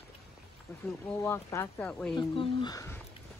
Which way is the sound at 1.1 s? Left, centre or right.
Centre.